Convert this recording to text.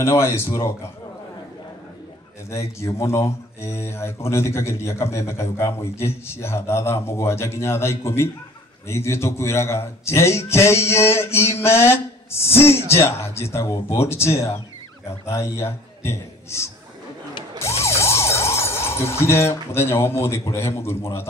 Mũnene wa Yesu ũroka. Thengio mũno. Angĩkorwo nĩ ũthikagĩrĩria Kameme Kayũ ka Mũingĩ ciahanda thaa 7 nginya thaa 10, nĩ ithuĩ tũkwĩraga JKA imesija. Njĩtagwo board chair Gathaiya Dennis. Njũkire mũthenya wa ũmũthĩ kũrehe mũthuri mũrata.